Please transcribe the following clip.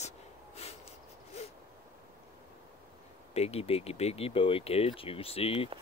Biggie, biggie, biggie boy, can't you see?